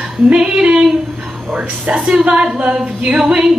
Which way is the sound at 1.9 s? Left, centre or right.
Right.